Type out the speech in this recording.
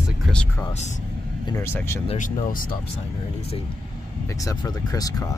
The crisscross intersection. There's no stop sign or anything except for the crisscross.